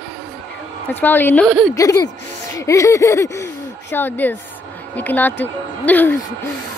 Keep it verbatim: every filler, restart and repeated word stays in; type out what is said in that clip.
That's probably no good. Show this. You cannot do.